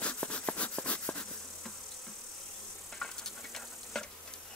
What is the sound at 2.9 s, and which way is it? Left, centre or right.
Insect, centre.